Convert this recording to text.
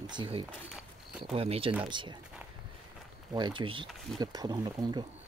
机会，我也没挣到钱，我也就是一个普通的工作。